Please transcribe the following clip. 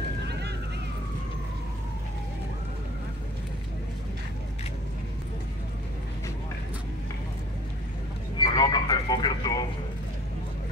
שלום לכם, בוקר טוב.